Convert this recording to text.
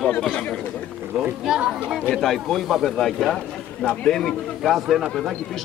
Εδώ. Και τα υπόλοιπα παιδάκια να μπαίνει κάθε ένα παιδάκι πίσω.